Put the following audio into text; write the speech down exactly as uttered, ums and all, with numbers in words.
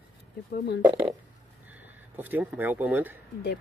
De pământ. Poftim? Mai au pământ? De.